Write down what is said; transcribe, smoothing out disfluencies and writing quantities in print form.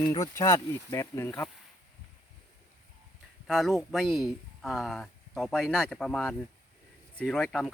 รสชาติอีกแบบหนึ่งครับ ถ้าลูกไม่ ต่อไปน่าจะประมาณ 400 กรัม